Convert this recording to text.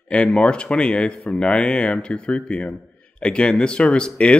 And March 28th from 9 a.m. to 3 p.m. Again, this service is